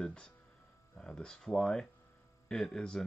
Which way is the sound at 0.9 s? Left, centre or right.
Centre.